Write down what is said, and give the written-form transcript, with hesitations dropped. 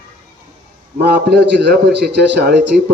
मग आपल्या जिल्हा परिषदेच्या शाळेची.